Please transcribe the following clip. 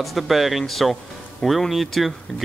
That's the bearing, so we'll need to